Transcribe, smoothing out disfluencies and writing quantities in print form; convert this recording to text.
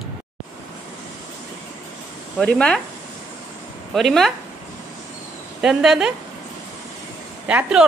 ഒരിമ, ഒരിമ, ഇതെന്താ? രാത്രി?